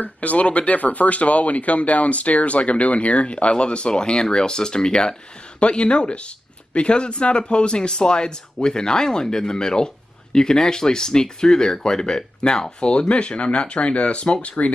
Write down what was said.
Is a little bit different. First of all, when you come downstairs like I'm doing here, I love this little handrail system you got. But you notice, because it's not opposing slides with an island in the middle, you can actually sneak through there quite a bit. Now, full admission, I'm not trying to smoke screen.